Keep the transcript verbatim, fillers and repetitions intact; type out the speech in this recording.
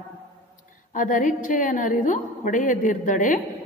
ಅದರಿಚ್ಛೆಯನರಿದು ಹೊಡೆಯದಿರ್ದಡೆ.